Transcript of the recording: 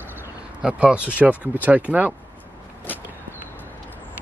That parcel shelf can be taken out.